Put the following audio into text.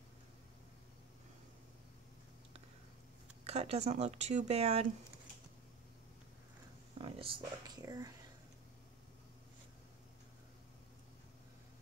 Cut doesn't look too bad. Let me just look here.